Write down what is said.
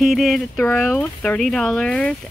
Heated throw, $30.